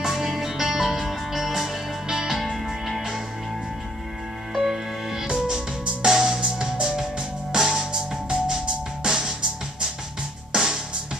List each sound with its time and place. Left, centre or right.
0.0 s music: centre
4.6 s music: centre
5.3 s music: centre
10.5 s music: centre